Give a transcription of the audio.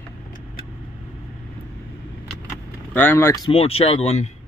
I am like small child when